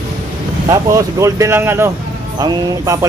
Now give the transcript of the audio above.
Tapos golden lang ano, ang ipapalit.